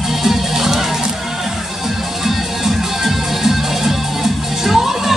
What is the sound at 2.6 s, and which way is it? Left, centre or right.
Music, centre.